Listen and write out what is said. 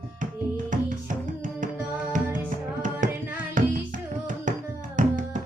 এই সুন্দর স্বর্ণালী সুন্দর।